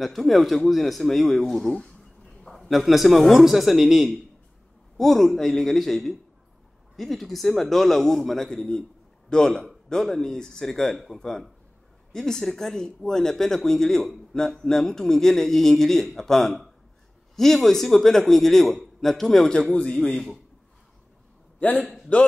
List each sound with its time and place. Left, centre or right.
0.0 s a man's voice: centre
21.8 s a man's voice: centre